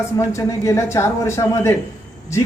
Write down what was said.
मंचने गेल्या 4 वर्षामध्ये जी